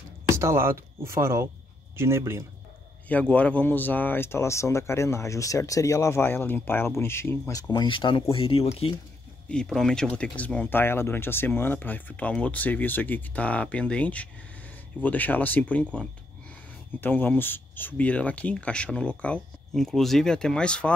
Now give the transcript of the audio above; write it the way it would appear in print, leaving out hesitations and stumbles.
Instalado o farol de neblina. E agora vamos à instalação da carenagem. O certo seria lavar ela, limpar ela bonitinho, mas como a gente está no correrio aqui, e provavelmente eu vou ter que desmontar ela durante a semana para efetuar um outro serviço aqui que está pendente, eu vou deixar ela assim por enquanto. Então vamos subir ela aqui, encaixar no local. Inclusive é até mais fácil.